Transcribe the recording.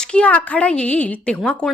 राजकीय आखाडा येईल तेव्हा.